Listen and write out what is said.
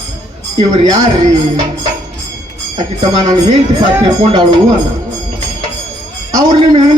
ಇವ್ರು ಯಾರ್ರೀ? ಆಕಿ ತಮ್ಮ, ನನ್ನ ಹೆಂಡತಿ ಪಾತ್ರ ತೀರ್ಕೊಂಡಾಳು ಅಂದ. ಅವ್ರು ನಿಮ್ಮ.